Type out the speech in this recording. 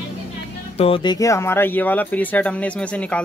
तो देखिए हमारा ये वाला प्रीसेट हमने इसमें से निकाल।